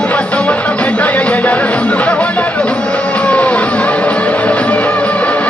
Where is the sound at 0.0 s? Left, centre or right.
Centre.